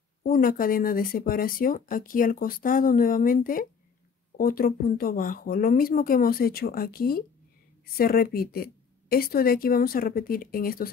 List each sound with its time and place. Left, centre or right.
0.2 s speech: left